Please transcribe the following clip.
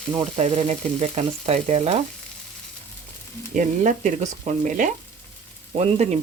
ನೋಡ್ತಾ ಇದ್ರೇ ತಿನ್ಬೇಕು ಅನ್ನಿಸ್ತಾ ಇದೆ ಅಲ್ಲ. ಎಲ್ಲ ತಿರುಗಿಸ್ಕೊಂಡ್ಮೇಲೆ ಒಂದು ನಿಮಿಷ.